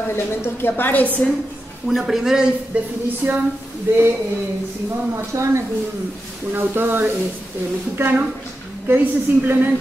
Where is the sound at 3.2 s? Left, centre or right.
Right.